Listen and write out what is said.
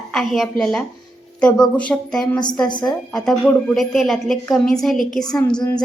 आहे आपल्याला. तर बघू शकताय मस्त असं आता बुडबुडे तेलातले कमी झाले की समजून.